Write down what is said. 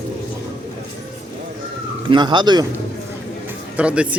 Нагадую, традиційно.